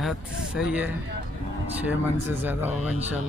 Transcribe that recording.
सही है, 6 मन से ज़्यादा होगा इंशाल्लाह।